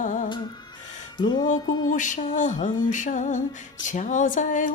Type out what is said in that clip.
锣鼓声声敲在。